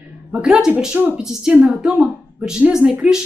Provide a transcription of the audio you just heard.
В ограде большого пятистенного дома под железной крышей.